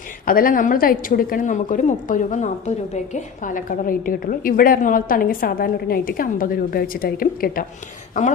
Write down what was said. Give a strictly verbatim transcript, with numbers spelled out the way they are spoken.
അതെല്ലാം നമ്മൾ തയ്ച്ചു കൊടുക്കണമെങ്കിൽ നമുക്കൊരു മുപ്പത് രൂപ നാൽപ്പത് രൂപയ്ക്ക് പാലക്കാട് റേറ്റ് കിട്ടുള്ളൂ. ഇവിടെ എറണാകുളത്താണെങ്കിൽ സാധാരണ ഒരു നൈറ്റിക്ക് അമ്പത് രൂപ വെച്ചിട്ടായിരിക്കും കിട്ടുക. നമ്മൾ.